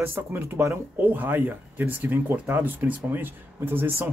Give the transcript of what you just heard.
Você está comendo tubarão ou raia, aqueles que vêm cortados principalmente, muitas vezes são